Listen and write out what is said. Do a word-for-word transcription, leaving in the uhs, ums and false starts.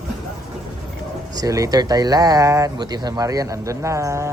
See you later, Thailand. Buti sa Marian, andun na.